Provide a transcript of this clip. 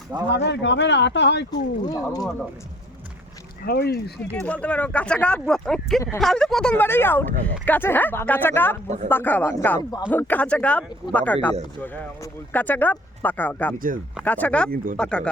গাবের আটা হয় খুব। ওই কে বলতে পারো কাঁচা গাব? আমি তো প্রথমবারেই আউট। কাঁচা, হ্যাঁ, কাঁচা গাব পাকা গাব, কাঁচা গাব পাকা গাব, কাঁচা গাব পাকা গাব, কাঁচা গাব পাকা গাব।